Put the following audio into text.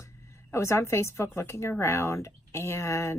I was on Facebook looking around and